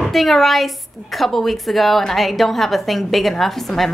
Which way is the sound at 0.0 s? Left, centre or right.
Centre.